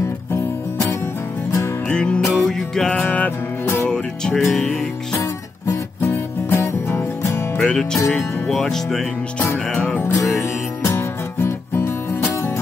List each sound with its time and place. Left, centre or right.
1.9 s music: centre
2.2 s music: centre
2.9 s music: centre
3.9 s music: centre
4.4 s music: centre
5.7 s music: left
7.5 s music: centre
9.7 s music: centre
10.1 s music: left
11.3 s music: left